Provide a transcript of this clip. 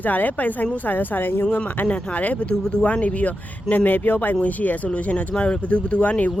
ကြတယ်ပိုင်ဆိုင်မှုစာရွက်စာတမ်းရုံးခန်းမှာအပ်နှံထားတယ်ဘသူဘသူကနေပြီးတော့နာမည်ပြောပိုင်ခွင့်ရှိရဆိုလို့ရှိရင်တော့ကျမတို့ဘသူဘသူကနေ။